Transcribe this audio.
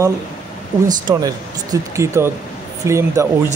উইনস্টনের প্রস্তুতকৃত film the.